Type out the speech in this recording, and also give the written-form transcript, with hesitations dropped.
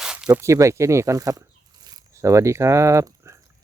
จบคลิปไว้แค่นี้ก่อนครับ สวัสดีครับ